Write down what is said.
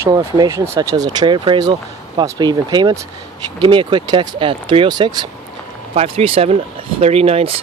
Information such as a trade appraisal, possibly even payments, give me a quick text at 306-537-39.